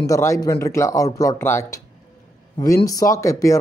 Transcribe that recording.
In the right ventricular outflow tract. Windsock appearance.